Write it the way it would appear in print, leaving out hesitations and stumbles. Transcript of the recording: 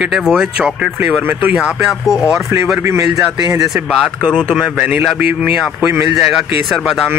है वो है चॉकलेट फ्लेवर में। तो यहाँ पे आपको और फ्लेवर भी मिल जाते हैं। जैसे बात करूँ तो मैं वेनिला भी आपको ही मिल जाएगा, केसर बादाम।